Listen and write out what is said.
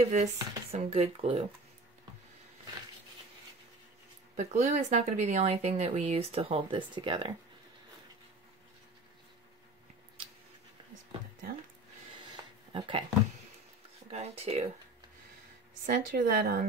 Give this some good glue. But glue is not going to be the only thing that we use to hold this together. Just put that down. Okay. I'm going to center that on.